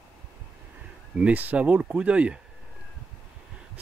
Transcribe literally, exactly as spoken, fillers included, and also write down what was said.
Mais ça vaut le coup d'œil.